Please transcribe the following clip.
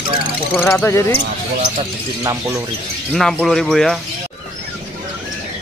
Pukul rata jadi? Nah, pukul rata jadi 60.000. 60.000 ya.